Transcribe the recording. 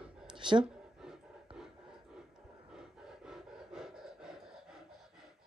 Все.